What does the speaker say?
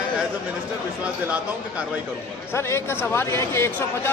As a minister विश्वास दिलाता हूँ कि कार्रवाई करूंगा। सर, एक का सवाल यह है कि 150।